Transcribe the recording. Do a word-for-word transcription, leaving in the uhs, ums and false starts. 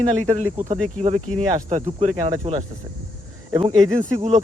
না লিটারালি কোথা দিয়ে কীভাবে কী নিয়ে আসতে হয়, ধুপ করে কানাডা চলে আসতেছে। এবং এজেন্সিগুলো।